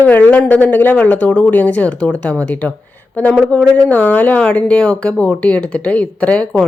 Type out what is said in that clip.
വെള്ളം ഉണ്ടെന്നുണ്ടെങ്കിൽ ആ വെള്ളത്തോടു കൂടി അങ്ങ് ചേർത്ത് കൊടുത്താൽ മതി കേട്ടോ. അപ്പോൾ നമ്മളിപ്പോൾ ഇവിടെ ഒരു 4 ആടിന്റെയൊക്കെ ബോട്ടി എടുത്തിട്ട് ഇത്ര.